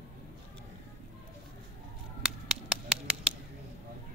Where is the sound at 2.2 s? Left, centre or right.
Centre.